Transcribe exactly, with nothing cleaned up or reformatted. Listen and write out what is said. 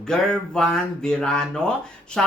Gervan Virano.